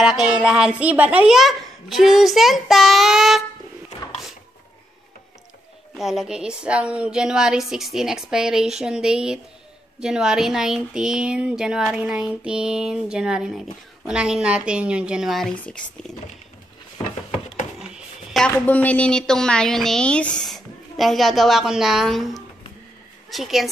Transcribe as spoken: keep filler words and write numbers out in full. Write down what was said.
Para kay Hans Ivan. Aya, tusen takk! Lalagay isang January sixteen expiration date, January nineteen, January nineteen, January nineteen. Unahin natin yung January sixteen. Kaya ako bumili nitong mayonnaise dahil gagawa ko ng chicken.